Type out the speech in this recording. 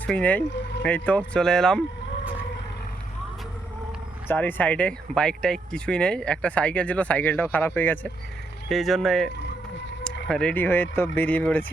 কিছুই নেই। এই তো চলে এলাম। চারি সাইডে বাইক টাইক কিছুই নেই। একটা সাইকেল ছিল, সাইকেলটাও খারাপ হয়ে গেছে, সেই জন্য রেডি হয়ে তো বেরিয়ে পড়েছি।